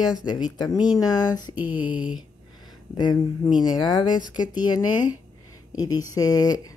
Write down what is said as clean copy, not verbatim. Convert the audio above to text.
De vitaminas y de minerales que tiene. Y dice.